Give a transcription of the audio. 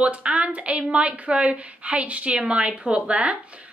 And a micro HDMI port there.